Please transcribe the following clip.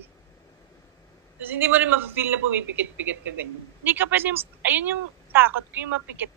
Tapos hindi mo rin ma-feel na pumipikit-pikit ka ganyan. Hindi ka pwede, ayun yung takot ko, yung mapikit.